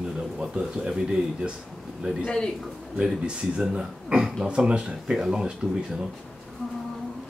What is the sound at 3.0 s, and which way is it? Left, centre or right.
Speech, centre.